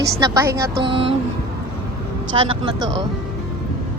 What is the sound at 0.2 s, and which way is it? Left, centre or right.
Speech, centre.